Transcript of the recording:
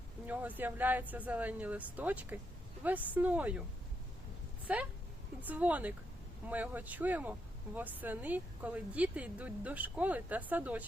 У нього з'являються зелені листочки весною. Це дзвоник. Ми його чуємо восени, коли діти йдуть до школи та садочка.